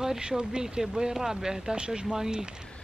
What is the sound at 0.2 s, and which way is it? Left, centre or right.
Speech, centre.